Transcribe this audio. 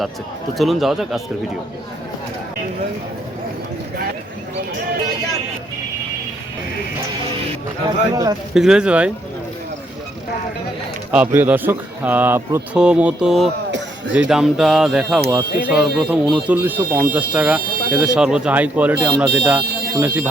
যাচ্ছে। তো চলুন যাওয়া যাক আজকের ভিডিও। বিক্রি হয়েছে ভাই? প্রিয় দর্শক, প্রথমত যেই দামটা দেখাবো আজকে, সর্বপ্রথম 3950 টাকা এদের সর্বোচ্চ হাই কোয়ালিটি আমরা যেটা শুনেছি।